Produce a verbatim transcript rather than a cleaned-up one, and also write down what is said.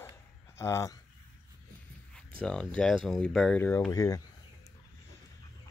Uh, so Jasmine, we buried her over here.